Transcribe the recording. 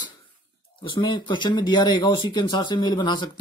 उसमें क्वेश्चन में दिया रहेगा, उसी के अनुसार से मेल बना सकते।